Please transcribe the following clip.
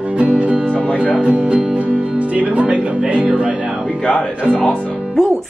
Something like that. Steven, we're making a banger right now. We got it. That's awesome. Whoa,